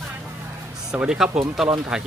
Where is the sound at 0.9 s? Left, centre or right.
Centre.